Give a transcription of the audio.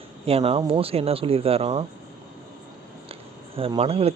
ஏன்னா மோசே என்ன சொல்லியிருக்காராம், மணவிலக்கு.